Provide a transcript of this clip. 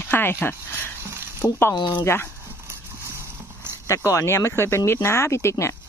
ใช่ค่ะ พุงป่องจ้ะ แต่ก่อนเนี่ยไม่เคยเป็นมิตรนะพี่ติ๊กเนี่ย